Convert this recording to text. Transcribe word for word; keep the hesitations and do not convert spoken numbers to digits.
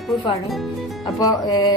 പ്രൂഫാണ്. അപ്പോൾ.